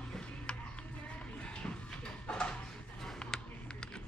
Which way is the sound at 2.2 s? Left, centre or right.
Left.